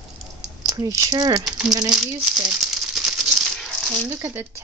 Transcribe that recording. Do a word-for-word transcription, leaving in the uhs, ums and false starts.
Pretty sure I'm gonna use it. And look at the